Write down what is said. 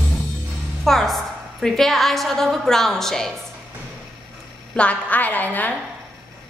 First, prepare eyeshadow of brown shades. Black eyeliner.